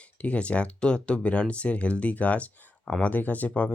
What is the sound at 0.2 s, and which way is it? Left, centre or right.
Speech, left.